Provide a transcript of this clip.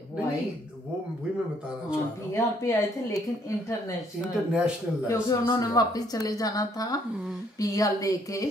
नहीं, वो वही मैं बताना चाह रहा हूँ। पीआर पे आए थे लेकिन इंटरनेशनल, इंटरनेशनल, क्योंकि उन्होंने वापस चले जाना था पीआर लेके।